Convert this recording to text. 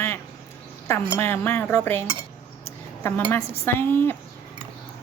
ตำมาม่ารอบแรง ตำมาม่าแซ่บๆ